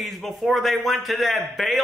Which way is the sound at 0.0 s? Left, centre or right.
Centre.